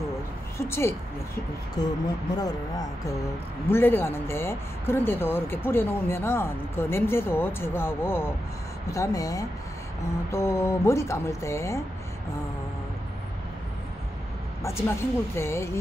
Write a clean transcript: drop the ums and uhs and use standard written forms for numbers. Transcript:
수채, 그 뭐라 그러나, 그 물 내려가는데, 그런데도 이렇게 뿌려 놓으면은 그 냄새도 제거하고, 그 다음에 또 머리 감을 때, 마지막 헹굴 때.